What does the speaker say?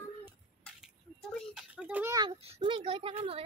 তুমি গৈ থাকা, মই।